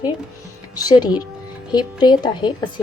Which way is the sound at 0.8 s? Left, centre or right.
Centre.